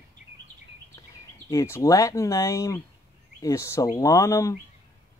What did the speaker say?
Its Latin name is Solanum.